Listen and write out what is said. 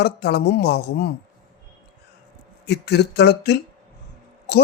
தலமும் ஆகும். இத்திருத்தலத்தில்.